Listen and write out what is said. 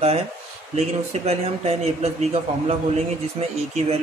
है, लेकिन उससे पहले हम tan A plus B का फॉर्मूला खोलेंगे, जिसमें ए की वैल्यू।